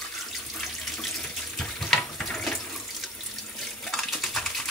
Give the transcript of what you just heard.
(no speech)